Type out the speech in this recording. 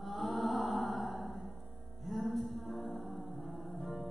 I am tired.